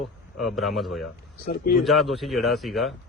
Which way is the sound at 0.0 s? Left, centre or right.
Centre.